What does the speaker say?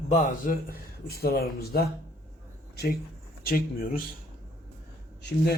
Bazı ustalarımızda çekmiyoruz. Şimdi.